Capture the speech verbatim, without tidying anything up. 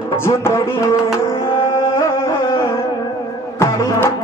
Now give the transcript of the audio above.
जिंदड़ी।